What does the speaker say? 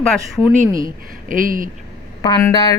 বা শুনিনি এই পান্ডার।